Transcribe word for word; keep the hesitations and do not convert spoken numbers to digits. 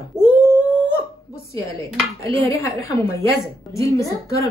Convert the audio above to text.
اوه بصي يا آلاء، ليها ريحه ريحه مميزة. دي المسكره.